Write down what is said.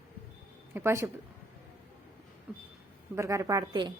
हे अशा प्रकारे पाडते.